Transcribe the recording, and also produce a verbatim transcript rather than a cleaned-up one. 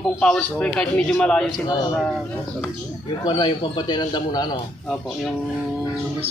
Pong power spray kahit medyo malayo sila para Yung pa na, yung pampatay ng damo na ano. Opo, yung.